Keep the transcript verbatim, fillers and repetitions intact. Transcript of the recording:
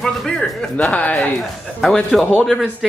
For the beer. Nice. I went to a whole different state.